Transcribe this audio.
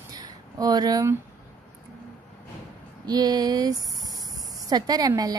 और ये 70 ml।